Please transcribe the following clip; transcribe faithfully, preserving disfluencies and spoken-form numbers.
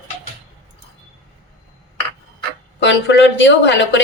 Cornflour দিয়েও ভালো করে।